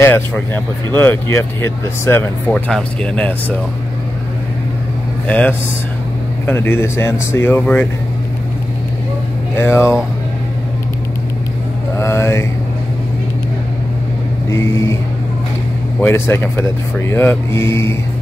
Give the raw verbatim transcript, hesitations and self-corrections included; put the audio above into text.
S, for example, if you look, you have to hit the seven four times to get an S. So S, I'm trying to do this and see over it. L, I, D, wait a second for that to free up, E,